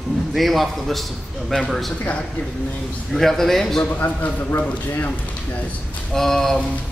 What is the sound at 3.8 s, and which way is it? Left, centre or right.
Speech, left.